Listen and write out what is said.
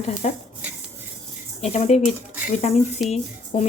राहतात. याच्यामध्ये vitamin C,